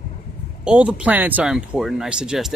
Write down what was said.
All the planets are important. I suggest